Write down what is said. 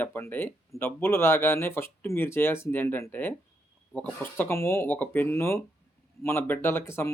చెప్పండి. డబ్బులు రాగానే ఫస్ట్ మీరు చేయాల్సింది ఏంటంటే ఒక పుస్తకము, ఒక పెన్ను, మన బిడ్డలకి.